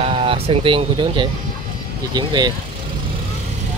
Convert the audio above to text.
Sơn Tiên của chú anh chị di chuyển về.